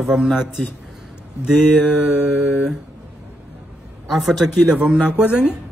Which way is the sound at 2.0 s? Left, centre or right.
Centre.